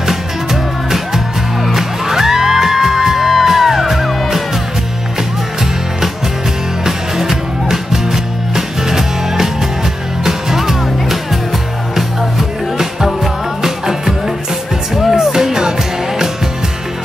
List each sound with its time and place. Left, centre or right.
0.0 s music: centre
6.8 s music: centre
15.1 s music: centre